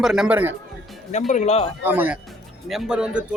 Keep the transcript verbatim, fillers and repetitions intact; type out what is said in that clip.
Number நம்பருங்க. நம்பருங்களா? ஆமாங்க. Number வந்து.